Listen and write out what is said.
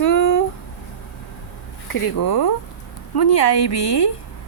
그리고 무늬 아이비.